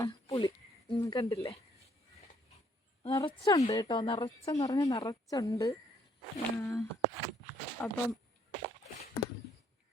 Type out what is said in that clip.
പുളി കണ്ടില്ലേ, നിറച്ചുണ്ട് കേട്ടോ. നിറച്ചെന്ന് പറഞ്ഞാൽ നിറച്ചുണ്ട്. അപ്പം.